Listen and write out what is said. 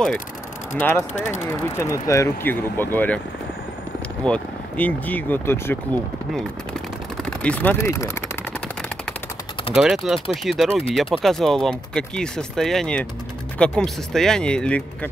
На расстоянии вытянутой руки, грубо говоря. Вот. Индиго тот же клуб. Ну, и смотрите. Говорят, у нас плохие дороги. Я показывал вам, какие состояния, в каком состоянии или